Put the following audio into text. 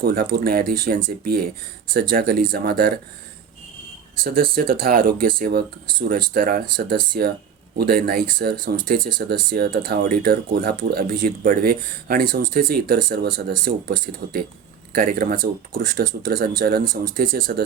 कोल्हापूर न्यायाधीश यांचे PA Sajjak Ali जमादार, सदस्य तथा आरोग्यसेवक सूरज तराळ, सदस्य उदय नाईक सर, संस्थेचे सदस्य तथा ऑडिटर कोल्हापूर अभिजित बडवे आणि संस्थेचे इतर सर्व सदस्य उपस्थित होते. कार्यक्रमाचं उत्कृष्ट सूत्रसंचालन संस्थेचे सदस्य.